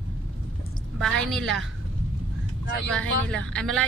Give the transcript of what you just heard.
Bahay nila. Sa bahay nila. Ay, malayo.